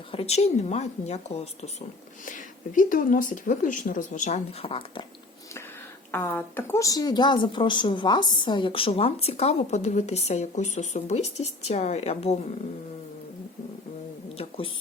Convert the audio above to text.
Речей не мають ніякого стосунку. Відео носить виключно розважальний характер. А також я запрошую вас, якщо вам цікаво подивитися якусь особистість або якусь.